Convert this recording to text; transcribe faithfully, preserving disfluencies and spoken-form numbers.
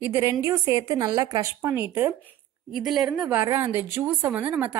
இது ரெண்டையும் சேர்த்து நல்லா க்ரஷ் பண்ணிவிட்டு இதிலிருந்து வர அந்த ஜூஸை வந்து நம்ம.